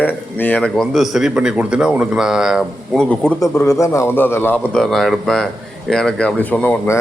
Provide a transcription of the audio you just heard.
நீ எனக்கு வந்து சரி பண்ணி கொடுத்தீன்னா உனக்கு கொடுத்த பிறகு தான் நான் வந்து அதை லாபத்தை நான் எடுப்பேன் எனக்கு அப்படின்னு சொன்ன உடனே.